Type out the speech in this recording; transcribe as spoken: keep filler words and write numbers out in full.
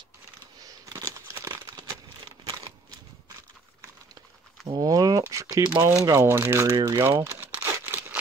Let's keep on going here, here, y'all.